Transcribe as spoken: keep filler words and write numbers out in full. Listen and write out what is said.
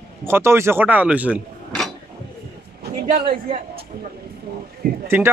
কত হয়েছে? কটা লইছেন? তিনটা।